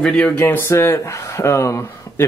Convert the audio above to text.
Video game set. If